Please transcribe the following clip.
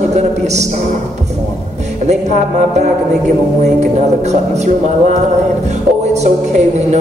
You're gonna be a star performer. And they pat my back and they give a wink, another cutting through my line. Oh, it's okay, we know.